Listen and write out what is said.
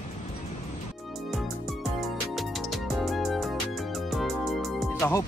I hope